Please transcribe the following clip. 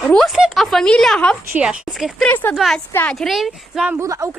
Руслик, а фамілія Гавчеш. 325 гривень. З вами була.